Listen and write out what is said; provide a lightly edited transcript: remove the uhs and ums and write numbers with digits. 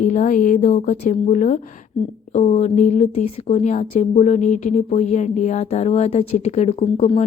ఇలా ఏదో ఒక చెంబులో నీళ్లు తీసుకొని ఆ చెంబులో నీటిని పోయండి. ఆ తర్వాత చిటికెడు కుంకుమ.